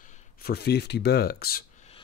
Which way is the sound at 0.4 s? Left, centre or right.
Left.